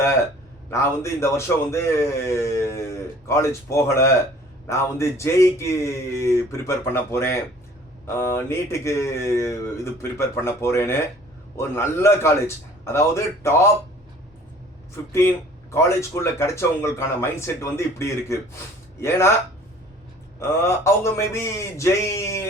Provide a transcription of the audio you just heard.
நான் வந்து இந்த வருஷம் வந்து காலேஜ் போகலை, நான் வந்து ஜேஇக்கு ப்ரிப்பேர் பண்ண போகிறேன், நீட்டுக்கு இது ப்ரிப்பேர் பண்ண போகிறேன்னு ஒரு நல்ல காலேஜ், அதாவது டாப் 15 காலேஜ்குள்ளே கிடைச்சவங்களுக்கான மைண்ட் செட் வந்து இப்படி இருக்குது. ஏன்னா அவங்க மேபி ஜேஇ.